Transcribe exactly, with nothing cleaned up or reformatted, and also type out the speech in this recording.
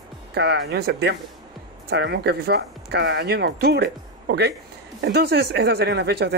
cada año en septiembre. Sabemos que FIFA cada año en octubre, ¿ok? Entonces, esas serían las fechas.